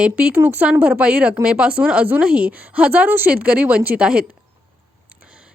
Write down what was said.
Peak नुकसान भरपाई रकमेपासून अजूनही हजारो शेतकरी वंचित आहेत.